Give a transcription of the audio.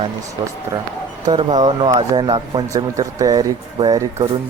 आणि स्वस्थ राहा. तर भावानो, आज आहे नागपंचमी, तर तयारी बयारी करून.